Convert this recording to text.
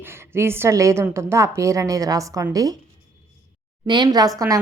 Register ఏది ఉంటుందో ఆ పేరు అనేది రాసుకోండి. నేమ్ రాసుకున్నాం.